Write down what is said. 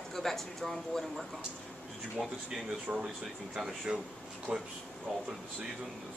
To go back to the drawing board and work on. Did you want this game this early so you can kind of show clips all through the season?